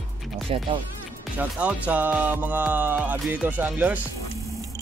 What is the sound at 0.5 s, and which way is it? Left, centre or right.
Speech, right.